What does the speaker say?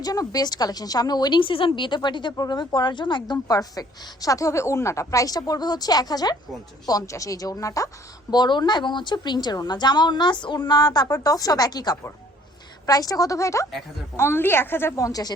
জন্য best collection. সামনে wedding season, বিয়েতে পার্টিতে প্রোগ্রামে পরার জন্য একদম পারফেক্ট। সাথে হবে ওড়নাটা। প্রাইসটা পড়বে হচ্ছে 1050। এই যে ওড়নাটা বড় ওড়না এবং হচ্ছে প্রিন্টের ওড়না, জামা ওড়না, ওড়না, তারপর টপ সব একই কাপড়। প্রাইসটা কত ভাই এটা? 1050। অনলি 1050-এ।